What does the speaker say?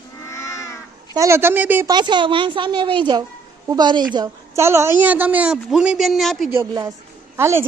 ચાલો, તમે બે પાછા વાં સામે વહી જાઓ, ઊભા રહી જાઓ. ચાલો, અહીંયા તમે ભૂમિબેનને આપી દો ગ્લાસ. હાલે.